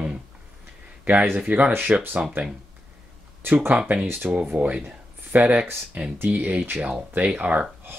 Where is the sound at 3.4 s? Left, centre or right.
Right.